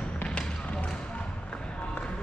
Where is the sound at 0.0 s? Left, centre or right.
Left.